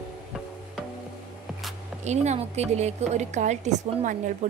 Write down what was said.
ഇനി നമുക്ക് ഇതിലേക്ക് ഒരു 1/4 ടീസ്പൂൺ മഞ്ഞൾപ്പൊടി.